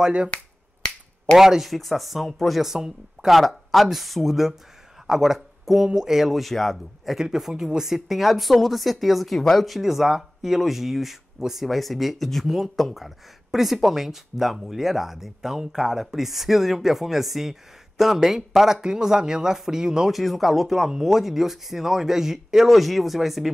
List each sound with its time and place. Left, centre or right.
0.0 s speech: centre
1.4 s speech: centre
9.8 s speech: centre
20.2 s speech: centre